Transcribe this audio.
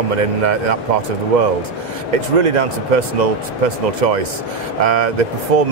In that part of the world. It's really down to personal choice. They perform.